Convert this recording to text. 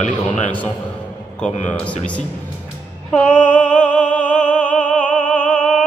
On a un son comme celui-ci.